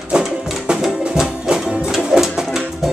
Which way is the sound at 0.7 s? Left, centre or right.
Centre.